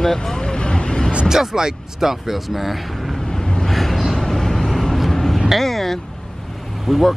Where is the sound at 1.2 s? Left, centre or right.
Centre.